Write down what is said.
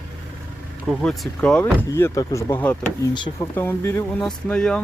Кого цікавить, є також багато інших автомобілів у нас в наявності.